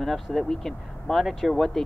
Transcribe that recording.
enough so that we can monitor what they